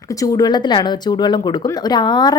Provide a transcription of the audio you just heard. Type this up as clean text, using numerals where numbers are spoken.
അവർക്ക് ചൂടുവെള്ളത്തിലാണ്, ചൂടുവെള്ളം കൊടുക്കും. ഒരു 6